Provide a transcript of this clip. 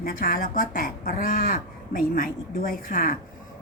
นะคะ แล้วก็แตกรากใหม่ๆอีกด้วยค่ะ